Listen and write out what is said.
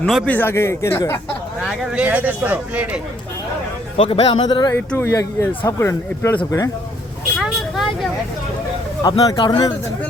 9 piece আগে carry করেন। ওকে ভাই, আমাদের একটু ইয়া সাফ করেন, এই প্লেটে সাফ করেন। আপনার কার্টুনের।